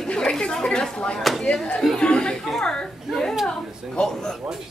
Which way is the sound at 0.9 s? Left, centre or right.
Centre.